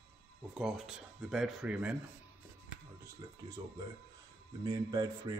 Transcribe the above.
We've got the bed frame in. I'll just lift this up there. The main bed frame.